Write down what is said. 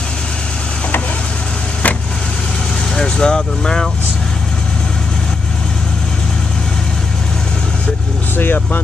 There's the other mounts. See if you can see up